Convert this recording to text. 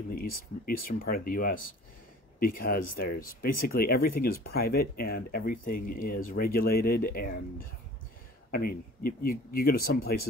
In the eastern part of the U.S., because there's basically everything is private and everything is regulated, and I mean, you go to some places.